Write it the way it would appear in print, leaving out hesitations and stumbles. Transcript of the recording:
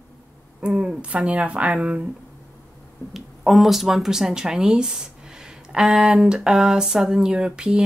Funny enough, I'm almost 1% Chinese and Southern European.